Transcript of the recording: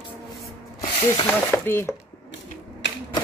This must be.